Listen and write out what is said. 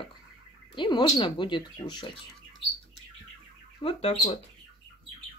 И можно будет кушать. Вот так вот.